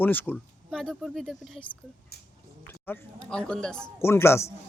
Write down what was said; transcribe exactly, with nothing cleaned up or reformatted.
কোন school? Madhabpur Vidyapith high school. Ankan Das. কোন class?